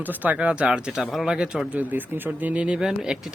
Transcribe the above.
টাকা। যার যেটা ভালো লাগে চটজলদি স্ক্রিনশট দিয়ে নিয়ে নেবেন। একটি।